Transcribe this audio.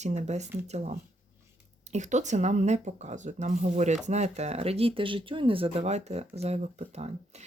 Ці небесні тіла. І хто це нам не показує? Нам говорять, знаєте, радійте життю і не задавайте зайвих питань.